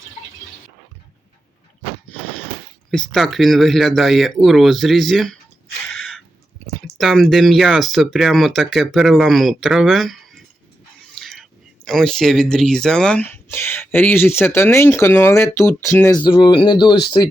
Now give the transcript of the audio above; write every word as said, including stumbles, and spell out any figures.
Ось так він виглядає у розрізі. Там, де м'ясо прямо таке перламутрове. Ось я відрізала. Ріжеться тоненько, ну, але тут не, зру... не досить.